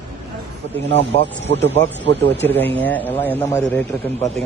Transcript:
பார்த்தீங்கன்னா பாக்ஸ் போட்டு பாக்ஸ் போட்டு வச்சிருக்காங்க. எல்லாம் எந்த மாதிரி ரேட் இருக்குன்னு பார்த்தீங்கன்னா.